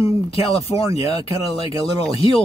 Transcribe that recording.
California, kind of like a little heel.